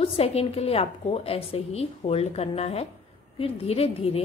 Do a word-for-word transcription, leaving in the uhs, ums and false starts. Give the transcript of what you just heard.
कुछ सेकंड के लिए आपको ऐसे ही होल्ड करना है, फिर धीरे धीरे।